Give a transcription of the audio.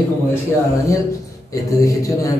Como decía Daniel, de gestiones.